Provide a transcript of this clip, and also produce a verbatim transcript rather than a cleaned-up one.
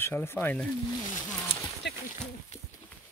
Ale fajne. Czekaj.